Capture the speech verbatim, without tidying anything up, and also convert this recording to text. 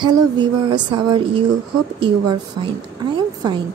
Hello viewers, how are you? Hope you are fine. I am fine.